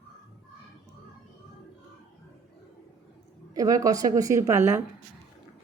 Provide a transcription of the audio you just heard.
এবার কষাকষির পালা।